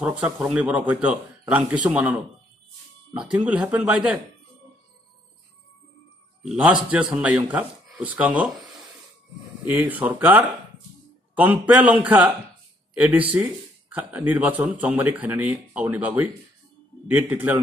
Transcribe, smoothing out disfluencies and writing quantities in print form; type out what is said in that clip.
Khoroksa khoroknwi borok hoito rang kisu manano. Nothing will happen by that. Last je sannai wngkha, bwskango ei sorkar compel wngkha ADC nirbachon chongmari khainani aboni bagwi date declare.